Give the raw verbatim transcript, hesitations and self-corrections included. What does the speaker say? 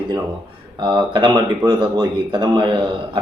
ನಾವು ಕದಂಬ ಡಿಪೋದಾಗ ಹೋಗಿ ಕದಂಬ.